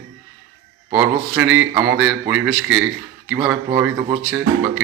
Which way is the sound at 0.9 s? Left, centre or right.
Centre.